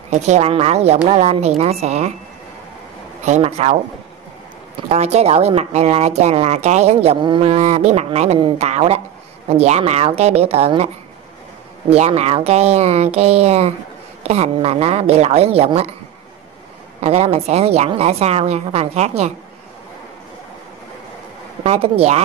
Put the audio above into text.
Thì khi bạn mở ứng dụng đó lên thì nó sẽ hiện mật khẩu. Còn chế độ bí mật này là cái ứng dụng bí mật nãy mình tạo đó, mình giả mạo cái biểu tượng đó, giả mạo cái hình mà nó bị lỗi ứng dụng á. Rồi cái đó mình sẽ hướng dẫn ở sau nha, cái phần khác nha. Máy tính giả.